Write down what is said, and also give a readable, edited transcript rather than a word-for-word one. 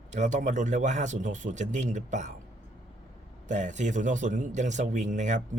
เราต้องมาลุ้นเลยว่า 5060 จะนิ่งหรือเปล่า แต่ 4060 ยังสวิงนะครับ